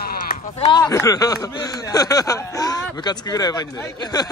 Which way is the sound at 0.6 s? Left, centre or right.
Centre.